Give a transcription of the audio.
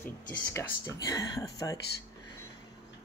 Disgusting, folks.